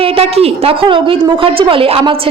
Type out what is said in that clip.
এটা কি? তখন অভিজিৎ মুখার্জি বলে, আমার ছেলে।